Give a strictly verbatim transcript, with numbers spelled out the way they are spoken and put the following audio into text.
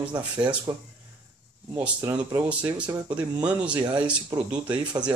Na FESQUA, mostrando para você, você vai poder manusear esse produto aí, fazer.